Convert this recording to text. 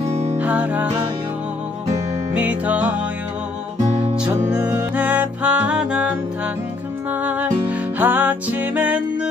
알아요, 믿어요. 첫눈에 반한단 그 말, 아침엔.